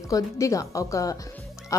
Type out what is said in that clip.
కొద్దిగా ఒక